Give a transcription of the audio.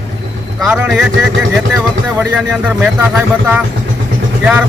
કારણ એ છે કે જે તે વખતે વડિયાની અંદર મહેતા સાહેબ હતા, ત્યાર